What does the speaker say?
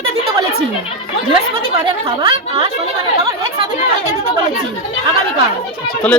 দিতে বলেছি, বৃহস্পতিবারের খাবার আর শনিবারের খাবার একসাথে কালকে দিতে বলেছি, আগামীকাল। তাহলে।